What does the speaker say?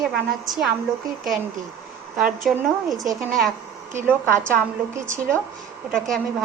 বানাচ্ছি আমলকির ক্যান্ডি। তার জন্য এই যে এখানে 1 কিলো কাঁচা আমলকি ছিল, ওটাকে আমি।